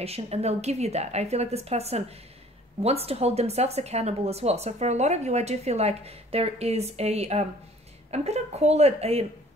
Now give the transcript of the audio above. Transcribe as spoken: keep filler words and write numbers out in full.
And they'll give you that. I feel like this person wants to hold themselves accountable as well. So for a lot of you, I do feel like there is a, um, I'm gonna call it a